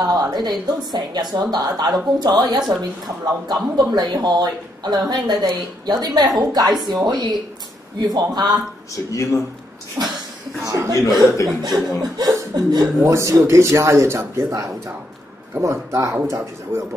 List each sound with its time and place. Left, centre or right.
0.0 s a woman's voice: right
8.9 s speech: left
10.0 s a sound: centre
10.7 s speech: right
11.1 s speech: centre
11.4 s speech: right
13.0 s a man's voice: right
15.5 s a man's voice: right